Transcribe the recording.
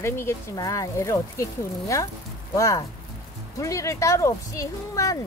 나름이겠지만 얘를 어떻게 키우느냐? 와, 분리를 따로 없이 흙만.